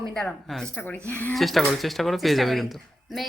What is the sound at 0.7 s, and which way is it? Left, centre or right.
Speech, left.